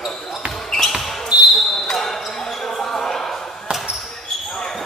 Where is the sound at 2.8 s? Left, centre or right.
Centre.